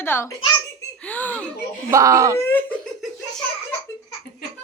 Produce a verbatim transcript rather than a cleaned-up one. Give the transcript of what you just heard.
দাও। বা।